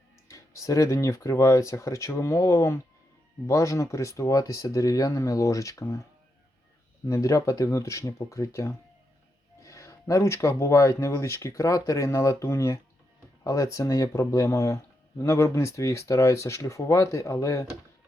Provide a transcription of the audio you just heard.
Всередині вкриваються харчовим оловом, бажано користуватися дерев'яними ложечками, не дряпати внутрішнє покриття. На ручках бувають невеличкі кратери на латуні, але це не є проблемою. На виробництві їх стараються шліфувати, але